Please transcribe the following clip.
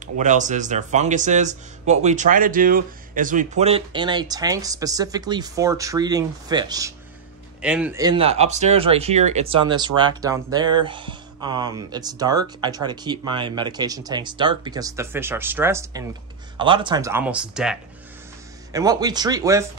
What else is there? Funguses. What we try to do is we put it in a tank specifically for treating fish. And in the upstairs right here, it's on this rack down there. It's dark. I try to keep my medication tanks dark because the fish are stressed and a lot of times almost dead. And what we treat with